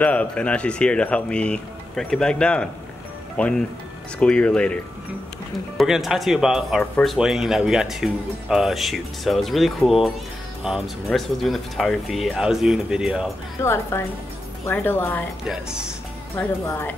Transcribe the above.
Up, and now she's here to help me break it back down one school year later. We're gonna talk to you about our first wedding that we got to shoot. So it was really cool. So Marissa was doing the photography, I was doing the video. A lot of fun. Learned a lot. Yes. Learned a lot.